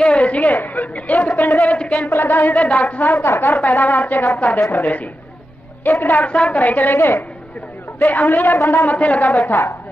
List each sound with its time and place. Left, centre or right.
0.0 s a woman's voice: centre
1.8 s speech: centre
2.0 s speech: left
2.7 s a woman's voice: centre
3.0 s speech: left
6.3 s a woman's voice: centre
6.6 s speech: left
8.0 s speech: left
8.9 s speech: left